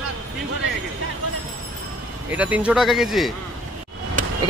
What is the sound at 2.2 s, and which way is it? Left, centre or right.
Speech, centre.